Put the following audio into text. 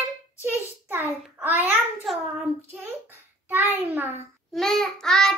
Crystal. I am Timer. मैं।